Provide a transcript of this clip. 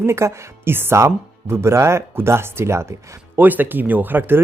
І сам вибирає, куди стріляти. Ось такі в нього характеристики.